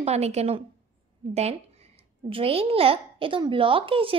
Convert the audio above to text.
பண்ணிக்கணும். தென் ட்ரெயினில் எதுவும் பிளாக்கேஜ்.